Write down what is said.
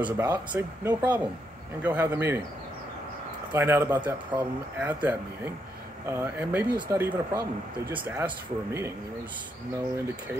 About, say, no problem, and go have the meeting. Find out about that problem at that meeting. And maybe it's not even a problem. They just asked for a meeting. There was no indication.